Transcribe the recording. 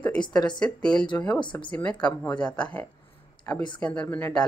तो इस तरह से तेल जो है वो सब्ज़ी में कम हो जाता है। अब इसके अंदर मैंने डाल।